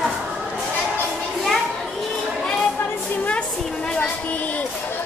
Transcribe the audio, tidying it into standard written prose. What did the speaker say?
E aqui é parecia assim, um negócio que.